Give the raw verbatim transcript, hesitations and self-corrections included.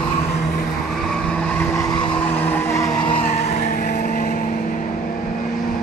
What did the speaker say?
(no speech)